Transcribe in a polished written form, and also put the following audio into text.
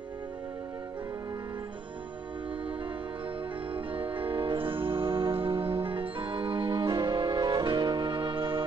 (no speech)